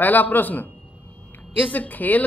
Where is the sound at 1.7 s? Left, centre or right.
Left.